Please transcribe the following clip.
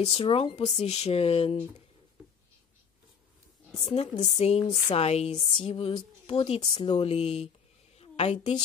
It's wrong position. It's not the same size. You will put it slowly. I teach.